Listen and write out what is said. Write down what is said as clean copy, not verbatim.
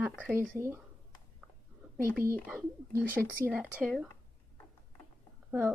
Not crazy. Maybe you should see that too. Well,